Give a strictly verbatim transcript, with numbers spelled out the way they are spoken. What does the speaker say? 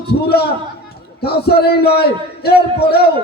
সূরা কাউসারেই নয়, এরপরেও।